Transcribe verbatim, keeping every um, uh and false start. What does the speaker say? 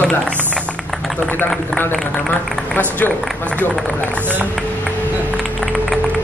Blast, atau kita lebih kenal dengan nama Mas Jo, Mas Jo Motoblast.